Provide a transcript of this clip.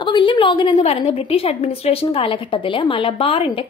അപ്പോൾ William Logan എന്ന് പറയുന്നത് ബ്രിട്ടീഷ് അഡ്മിനിസ്ട്രേഷൻ കാലഘട്ടത്തിൽ മലബാറിന്റെ